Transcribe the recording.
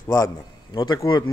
Ладно, вот такой вот.